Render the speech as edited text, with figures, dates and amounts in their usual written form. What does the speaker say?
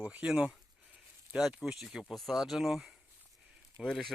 Лохину. 5 кущиків посаджено. Вирішили.